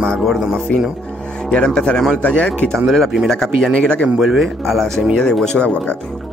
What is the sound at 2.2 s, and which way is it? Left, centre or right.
Speech, left.